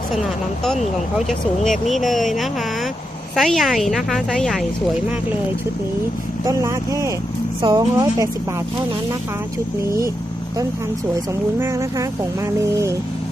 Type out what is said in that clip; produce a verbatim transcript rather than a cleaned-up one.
ลักษณะลำต้นของเขาจะสูงแบบนี้เลยนะคะไซส์ใหญ่นะคะไซส์ใหญ่สวยมากเลยชุดนี้ต้นละแค่ สองร้อยแปดสิบ บาทเท่านั้นนะคะ ชุดนี้ต้นพันธุ์สวยสมบูรณ์มากนะคะของมาเล